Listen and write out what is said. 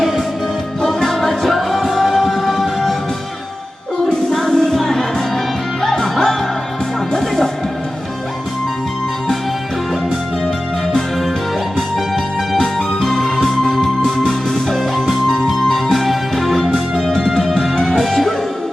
돌아와줘 우리 남이가. 아하, 자, 흔들죠. 지금.